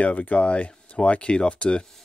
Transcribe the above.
Of a guy who I keyed off to.